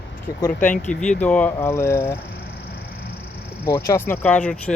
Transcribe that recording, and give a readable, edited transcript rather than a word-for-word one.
Таке коротеньке відео, але, бо, чесно кажучи,